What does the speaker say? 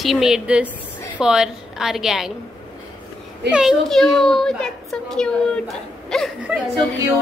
She made this for our gang. Thank you. That's so cute. It's so cute.